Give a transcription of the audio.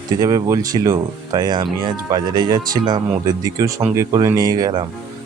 যাবে বলছিল, তাই আমি আজ বাজারে যাচ্ছিলাম, ওদের দিকেও সঙ্গে করে নিয়ে গেলাম।